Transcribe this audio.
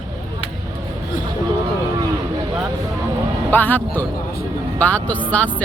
72, 72 চাচ্ছে।